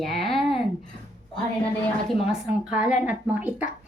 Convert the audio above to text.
Yan. Kuhanin natin yung ating mga sangkalan at mga itak.